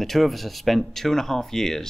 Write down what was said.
The two of us have spent 2.5 years.